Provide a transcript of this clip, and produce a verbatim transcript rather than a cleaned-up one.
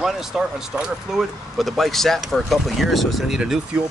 Run and start on starter fluid, but the bike sat for a couple of years, so it's gonna need a new fuel.